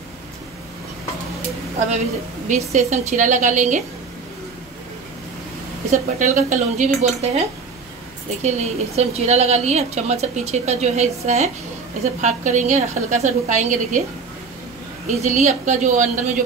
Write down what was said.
अब अभी बीच से इसे हम चीरा लगा लेंगे। इसे पटल का कलौंजी भी बोलते हैं। देखिए इसे हम चीरा लगा लिए। अब चम्मच से पीछे का जो है हिस्सा है इसे फाँक करेंगे, हल्का सा ढुकाएंगे। देखिए इजीली आपका जो अंदर में जो।